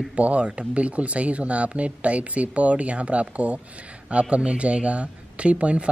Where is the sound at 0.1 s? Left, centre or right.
Right.